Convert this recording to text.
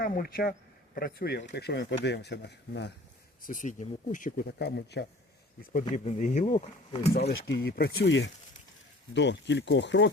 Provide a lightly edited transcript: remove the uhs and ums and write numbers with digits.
Мульча працює, от якщо ми подивимося на сусідньому кущику, така мульча із подрібнених гілок, ось залишки її, працює до кількох років.